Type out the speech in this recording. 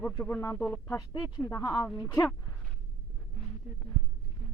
Abur cuburla dolup taştığı için daha almayacağım. Bence de.